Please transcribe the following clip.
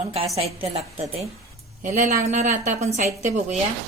काय साहित्य लागतं ते. ह्याला लागणारं आता आपण साहित्य बघूया.